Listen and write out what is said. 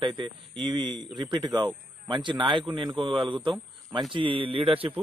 అయితే ఇవి రిపీట్ కావు. మంచి నాయకుడిని ఎన్నుకోగలుగుతాం, మంచి లీడర్షిప్.